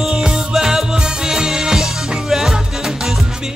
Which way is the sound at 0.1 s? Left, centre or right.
Centre.